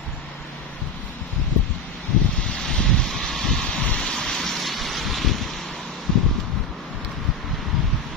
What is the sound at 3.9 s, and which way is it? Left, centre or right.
Vehicle, centre.